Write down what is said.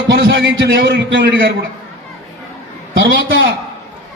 కొనసాగించిన ఎవరు విక్రమ్ రెడ్డి గారు కూడా. తర్వాత.